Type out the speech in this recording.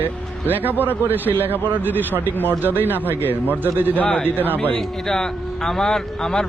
লেখাপড়া করে সেই লেখাপড়ার যদি সঠিক মর্যাদাই না থাকে, মর্যাদা যদি আমরা দিতে না পারি, এটা আমার আমার।